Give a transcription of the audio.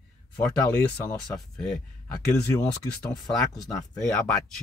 Fortaleça a nossa fé. Aqueles irmãos que estão fracos na fé, abatidos.